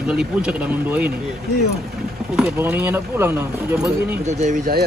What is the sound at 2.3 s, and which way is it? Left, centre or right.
Speech, centre.